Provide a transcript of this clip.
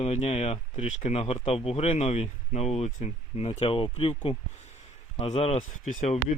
Дня я трішки нагортав бугринові на вулиці, натягував плівку. А зараз після обіду.